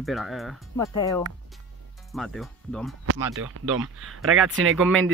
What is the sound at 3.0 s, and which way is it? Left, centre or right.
Speech, right.